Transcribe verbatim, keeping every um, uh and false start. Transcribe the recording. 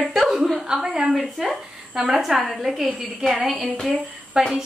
അപ്പൊ ഞാൻ പിടിച്ച് നമ്മുടെ ചാനലിൽ കയറ്റിയിരിക്കുകയാണ്. എനിക്ക് പരീക്ഷ.